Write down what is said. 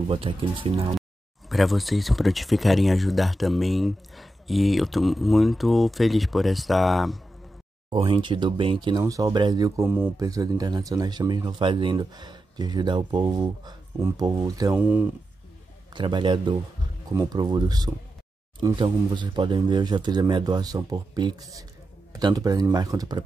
Vou botar aqui no final para vocês se prontificarem a ajudar também. E eu tô muito feliz por essa corrente do bem que não só o Brasil como pessoas internacionais também estão fazendo, de ajudar o povo, um povo tão trabalhador como o povo do Sul. Então, como vocês podem ver, eu já fiz a minha doação por Pix, tanto para animais quanto para